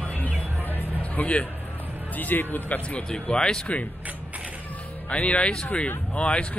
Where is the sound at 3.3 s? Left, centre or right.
Left.